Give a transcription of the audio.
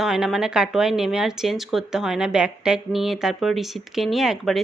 হয় না, মানে কাটোয়ায় নেমে আর চেঞ্জ করতে হয় না। ব্যাগ ট্যাগ নিয়ে তারপর ঋষিতকে নিয়ে একবারে।